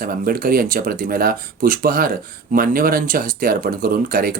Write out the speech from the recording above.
आंबेडकर यांच्या प्रतिमेला पुष्पहार मान्यवरांच्या हस्ते अर्पण करून कार्यक्रम.